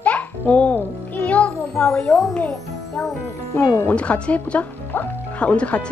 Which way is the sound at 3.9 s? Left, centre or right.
Centre.